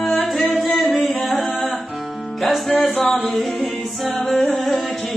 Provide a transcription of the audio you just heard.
Têr biye, kes nezanî sebekî.